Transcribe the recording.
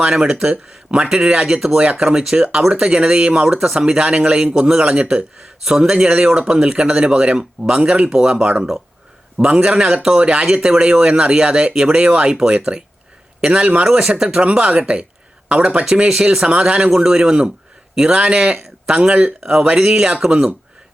തീരുമാനമെടുത്ത് മറ്റൊരു രാജ്യത്ത് പോയി ആക്രമിച്ച് അവിടുത്തെ ജനതയെയും അവിടുത്തെ സംവിധാനങ്ങളെയും കൊന്നുകളഞ്ഞിട്ട് സ്വന്തം ജനതയോടൊപ്പം നിൽക്കേണ്ടതിന് പകരം ബങ്കറിൽ പോകാൻ പാടുണ്ടോ? ബങ്കറിനകത്തോ രാജ്യത്തെവിടെയോ എന്നറിയാതെ എവിടെയോ ആയിപ്പോയത്രേ. എന്നാൽ മറുവശത്ത് ട്രംപ് ആകട്ടെ അവിടെ പശ്ചിമേഷ്യയിൽ സമാധാനം കൊണ്ടുവരുമെന്നും ഇറാനെ തങ്ങൾ വരുതിയിലാക്കുമെന്നും.